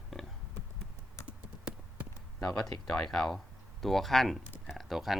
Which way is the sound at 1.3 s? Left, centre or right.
Centre.